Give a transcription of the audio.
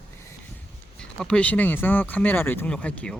어플 실행해서 카메라를 등록할게요.